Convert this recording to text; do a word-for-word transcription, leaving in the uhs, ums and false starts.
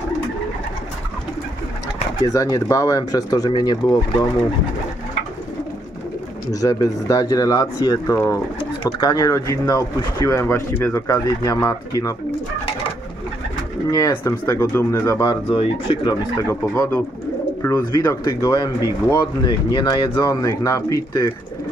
Je zaniedbałem przez to, że mnie nie było w domu. Żeby zdać relację, to spotkanie rodzinne opuściłem właściwie z okazji Dnia Matki. No, nie jestem z tego dumny za bardzo i przykro mi z tego powodu. Plus widok tych gołębi głodnych, nienajedzonych, napitych.